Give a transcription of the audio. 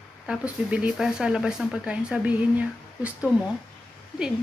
Tapos bibili pa sa labas ng pagkain, sabihin niya, "Gusto mo?" Hindi.